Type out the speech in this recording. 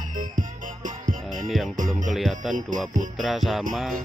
Nah, ini yang belum kelihatan dua putra sama.